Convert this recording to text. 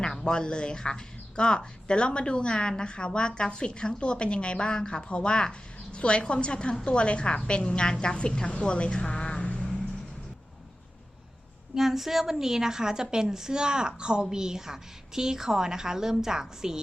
นามบอลเลยค่ะ ก็เดี๋ยวเรามาดูงานนะคะว่ากราฟิกทั้งตัวเป็นยังไงบ้างค่ะ เพราะว่าสวยคมชัดทั้งตัวเลยค่ะ เป็นงานกราฟิกทั้งตัวเลยค่ะ งานเสื้อวันนี้นะคะจะเป็นเสื้อคอวีค่ะ ที่คอนะคะเริ่มจากสี